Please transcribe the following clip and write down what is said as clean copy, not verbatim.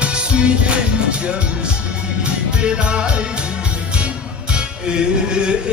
虽然暂时欲来离去。